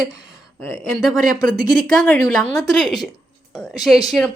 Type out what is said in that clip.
എന്താ പറയുക, പ്രതികരിക്കാൻ കഴിയൂല. അങ്ങനത്തെ ഒരു ശേഷിയാണ്.